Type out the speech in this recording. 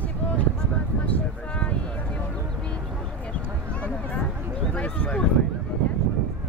Bo mama zna szefa i on ją lubi, może wiesz, ma jakiś kurs, nie?